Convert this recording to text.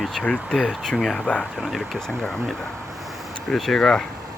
절대 중요하다, 저는 이렇게 생각합니다. 그래서 제가